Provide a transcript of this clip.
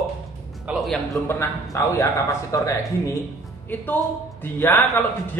Kalau yang belum pernah tahu ya, kapasitor kayak gini, itu dia kalau di